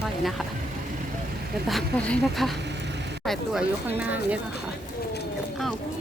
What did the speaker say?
ไปนะคะ เดินตามไปเลยนะคะ ขายตั๋วอยู่ข้างหน้านี้นะคะ อ้าว